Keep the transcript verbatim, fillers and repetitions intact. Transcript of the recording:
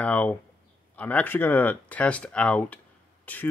Now, I'm actually gonna test out two.